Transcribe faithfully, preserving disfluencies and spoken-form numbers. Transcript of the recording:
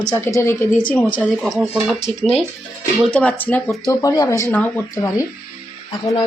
মোচা কেটে রেখে দিয়েছি, মোচা যে কখন করবো ঠিক নেই, বলতে পারছি না, করতেও পারি আবার এসে নাও করতে পারি। এখন।